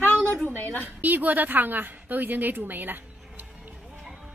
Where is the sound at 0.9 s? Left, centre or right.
Right.